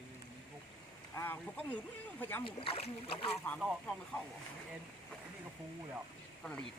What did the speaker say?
ผมก็หมุนพยายามหมุนหมุนเอาหาลอกไม่เข้า เอ็นไอ้นี่ก็ฟูแล้ว ก็หลีด